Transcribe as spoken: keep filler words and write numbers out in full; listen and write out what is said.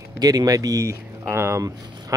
Getting maybe um,